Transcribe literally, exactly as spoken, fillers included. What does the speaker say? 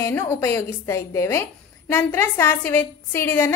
ಉಪಯೋಗಿಸ್ತಾ ಇದ್ದೇವೆ. ನಂತರ ಸಾಸಿವೆ ಸಿಡಿದ.